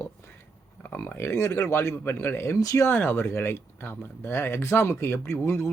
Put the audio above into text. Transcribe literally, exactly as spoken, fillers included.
ஆமாம், இளைஞர்கள், வாலிப பெண்கள் எம்ஜிஆர் அவர்களை, ஆமாம், இந்த எக்ஸாமுக்கு எப்படி உழுந்து.